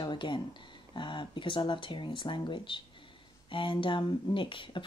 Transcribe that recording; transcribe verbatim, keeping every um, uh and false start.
Again, uh, because I loved hearing his language. And um, Nick.